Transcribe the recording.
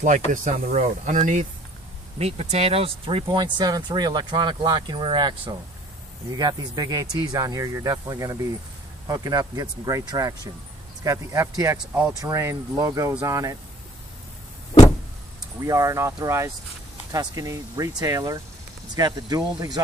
Like this on the road. Underneath, meat potatoes, 3.73 electronic locking rear axle. And you got these big ATs on here, you're definitely going to be hooking up and get some great traction. It's got the FTX all-terrain logos on it. We are an authorized Tuscany retailer. It's got the dual exhaust.